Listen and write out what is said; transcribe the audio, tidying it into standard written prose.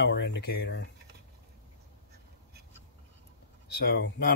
Hour indicator. So not